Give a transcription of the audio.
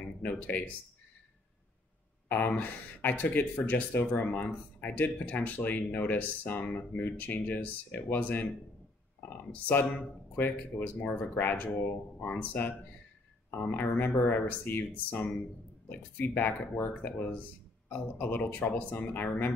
No taste. I took it for just over a month. I did potentially notice some mood changes. It wasn't sudden, quick. It was more of a gradual onset. I remember I received some feedback at work that was a little troublesome. And I remember